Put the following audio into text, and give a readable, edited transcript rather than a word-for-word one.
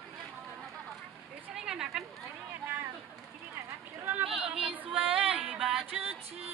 Siringan na kan? His way, baju.